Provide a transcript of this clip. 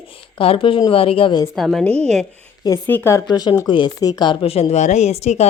Corporation వారీగా వేస్తామని, SC కార్పొరేషన్కు SC corporation ద్వారా, ఎస్టీ.